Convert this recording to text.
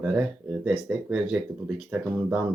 Destek verecektir. Burada iki takımından.